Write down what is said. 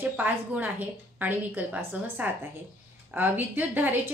5 गुण आहेत आणि विकल्पासह 7 आहेत. विद्युत धारेचे.